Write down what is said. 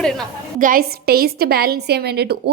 Guys, taste balance ചെയ്യാൻ വേണ്ടിയിട്ട്.